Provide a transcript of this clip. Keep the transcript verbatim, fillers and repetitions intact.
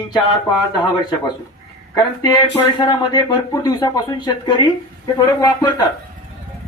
चार, पाच, दहा वर्षापासून, कारण ते परिसरामध्ये भरपूर दिवसापासून शेतकरी ते प्रोडक्ट वापरतात.